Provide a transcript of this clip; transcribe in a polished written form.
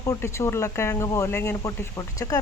പൊട്ടിച്ച് ഉരുളക്കിഴങ്ങ് പോലെ ഇങ്ങനെ പൊട്ടിച്ച് പൊട്ടിച്ച്.